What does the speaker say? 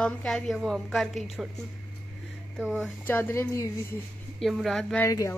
हम कह दिया वो हम करके ही छोड़। तो चादरें भी हुई थी, ये मुराद बैठ गया।